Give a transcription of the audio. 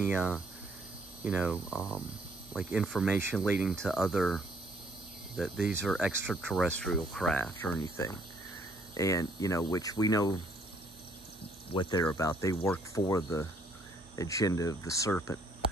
You know, like information leading to other, that these are extraterrestrial craft or anything. And, you know, which we know what they're about. They work for the agenda of the serpent.